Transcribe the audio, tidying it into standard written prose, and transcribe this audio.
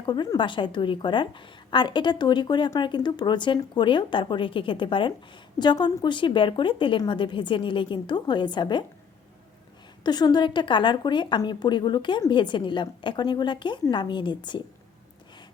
করবেন বাসায় তৈরি করার। আর এটা তৈরি করে আপনারা কিন্তু ফ্রোজেন করেও তারপর রেখে খেতে পারেন। যখন খুশি বের করে তেলের মধ্যে ভেজে নিলে কিন্তু হয়ে যাবে। তো সুন্দর একটা কালার করে আমি পুরিগুলোকে ভেজে নিলাম। এখন এগুলাকে নামিয়ে নিচ্ছি।